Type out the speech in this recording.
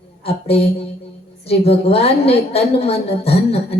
આપણે શ્રી ભગવાનને તન, મન, ધન.